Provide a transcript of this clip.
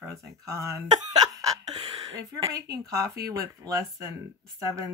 Pros and cons. If you're making coffee with less than 7